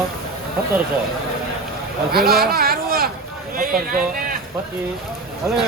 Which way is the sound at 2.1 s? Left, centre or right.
Right.